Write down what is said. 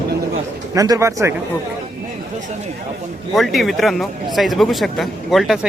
नंदुरबारचा आहे का? Okay. Quality मित्रांनो, साईज बघू शकता, गोल्टा साईज.